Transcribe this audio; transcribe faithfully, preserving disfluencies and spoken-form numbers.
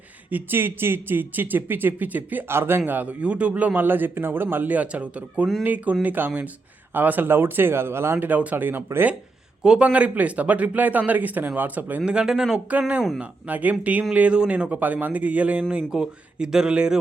ఇచ్చి ఇచ్చి ఇచ్చి ఇచ్చి చెప్పి చెప్పి చెప్పి అర్థం కాదు. యూట్యూబ్లో మళ్ళీ చెప్పినా కూడా మళ్ళీ వచ్చి అడుగుతారు. కొన్ని కొన్ని కామెంట్స్ అవి అసలు డౌట్సే కాదు. అలాంటి డౌట్స్ అడిగినప్పుడే కోపంగా రిప్లై ఇస్తా. బట్ రిప్లై అయితే అందరికి ఇస్తాను నేను వాట్సాప్లో. ఎందుకంటే నేను ఒక్కనే ఉన్నా, నాకేం టీం లేదు, నేను ఒక పది మందికి ఇయ్యలేను, ఇంకో ఇద్దరు లేరు.